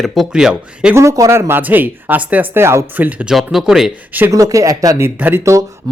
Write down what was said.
প্রক্রিয়াও। এগুলো করার মাঝেই আস্তে আস্তে আউটফিল্ড যত্ন করে সেগুলোকে একটা নির্ধারিত।